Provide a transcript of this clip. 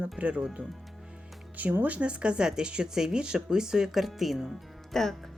Природу. Чи можна сказати, що цей вірш описує картину? Так.